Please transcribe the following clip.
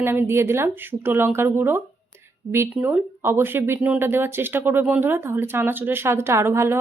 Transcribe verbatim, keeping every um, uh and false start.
আমি দিয়ে দিলাম শুকনো লঙ্কার গুঁড়ো, বিট নুন। অবশ্যই বিট নুনটা দেওয়ার চেষ্টা করবে বন্ধুরা, তাহলে চানাচুরের স্বাদটা আরও ভালো।